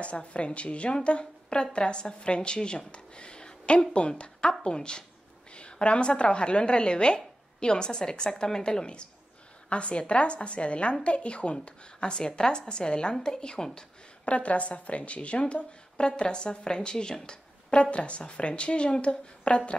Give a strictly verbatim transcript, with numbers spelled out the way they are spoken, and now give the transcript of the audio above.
À frente, junta, para trás, à frente, junta. En punta, a punta. Ahora vamos a trabajarlo en relevé y vamos a hacer exactamente lo mismo. Hacia atrás, hacia adelante y junto. Hacia atrás, hacia adelante y junto. Para trás, à frente, junto. Para trás, à frente, junto. Para trás, à frente, junto. Para trás.